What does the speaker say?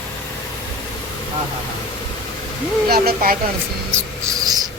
હા, એટલે આપણે પાટણથી.